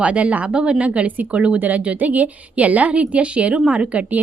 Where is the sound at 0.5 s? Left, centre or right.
Right.